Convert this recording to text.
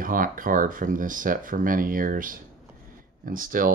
Hot card from this set for many years, and still